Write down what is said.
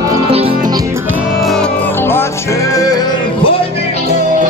Pojdi.